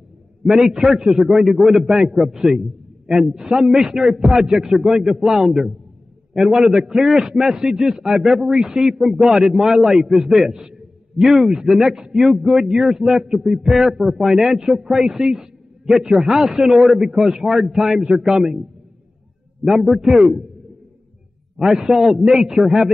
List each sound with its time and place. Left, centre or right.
0.4 s a man's voice: centre
19.6 s a man's voice: centre
21.5 s a man's voice: centre